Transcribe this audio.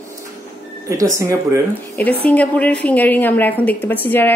এটা সিঙ্গাপুরের। এটা সিঙ্গাপুরের ফিঙ্গারিং আমরা এখন দেখতে পাচ্ছি। যারা